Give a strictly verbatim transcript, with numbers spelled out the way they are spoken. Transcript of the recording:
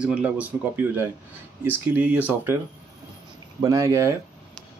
मतलब उसमें कॉपी हो जाए, इसके लिए ये सॉफ्टवेयर बनाया गया है।